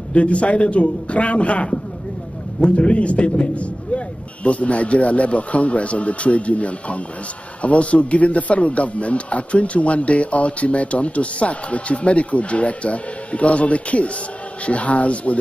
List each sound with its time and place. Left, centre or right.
0.1 s speech: left